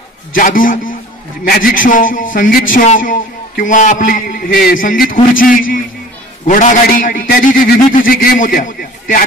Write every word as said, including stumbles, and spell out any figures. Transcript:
जादू, magic show, संगीत show किंवा आपली हे संगीत खुर्ची, घोडागाडी इत्यादी जे विविध जे गेम होत्या ते.